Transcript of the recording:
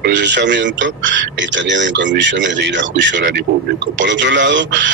Procesamiento estarían en condiciones de ir a juicio oral y público. Por otro lado,